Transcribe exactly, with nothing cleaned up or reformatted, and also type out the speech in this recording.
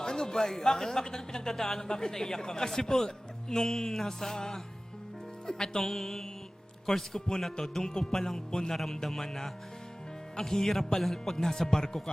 Ano ba yan? Bakit, bakit anong pinagdadaanan? Bakit naiyak ka ngayon? Kasi po, nung nasa itong course ko po na to, doon ko pa lang po naramdaman na ang hirap pala pag nasa barko ka.